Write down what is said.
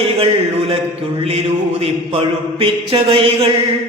കൈകൾ ഉലയ്ക്കുള്ളിലൂതി പഴുപ്പിച്ച കൈകൾ.